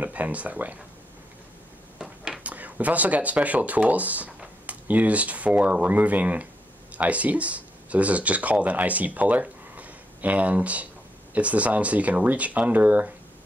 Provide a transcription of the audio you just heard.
The pins that way. We've also got special tools used for removing ICs. So this is just called an IC puller, and it's designed so you can reach under